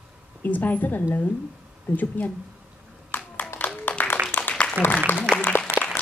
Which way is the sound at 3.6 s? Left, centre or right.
Left.